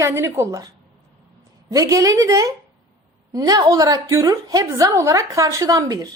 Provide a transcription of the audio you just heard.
Kendini kollar. Ve geleni de ne olarak görür? Hep zan olarak karşıdan bilir.